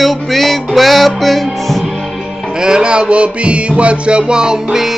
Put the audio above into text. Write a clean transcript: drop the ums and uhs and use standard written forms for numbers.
Big weapons, and I will be what you want me.